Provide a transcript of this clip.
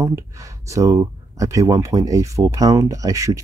So I pay £1.84. I should